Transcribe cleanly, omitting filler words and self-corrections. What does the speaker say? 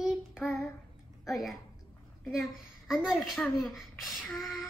Oh yeah. Now another charm.